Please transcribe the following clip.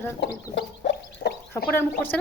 হ্যাঁ, মুখ পড়ছে।